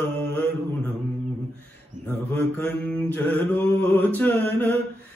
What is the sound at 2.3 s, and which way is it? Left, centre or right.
Mantra, centre.